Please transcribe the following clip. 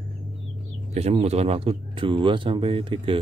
Biasanya membutuhkan waktu 2-3